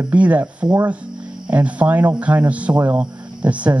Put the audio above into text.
Be that fourth and final kind of soil that says.